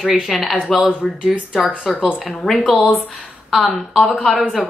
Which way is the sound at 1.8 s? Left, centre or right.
Centre.